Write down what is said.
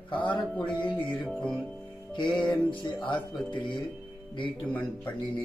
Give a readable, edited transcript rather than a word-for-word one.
காரைக்குடியில் இருக்கும் KMC ஆஸ்பத்திரியில் ட்ரீட்மெண்ட் பண்ணினேன்.